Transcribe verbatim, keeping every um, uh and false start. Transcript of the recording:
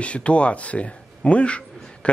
Ситуации мышь,